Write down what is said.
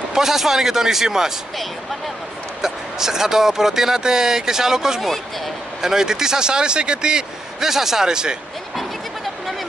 Πώς σας φάνηκε το νησί μας; Τέλειο, πανέμορφο. Θα το προτείνατε και σε άλλο κόσμο; Εννοείται. Εννοείται. Τι σας άρεσε και τι δεν σας άρεσε; Δεν υπήρχε τίποτα που να μην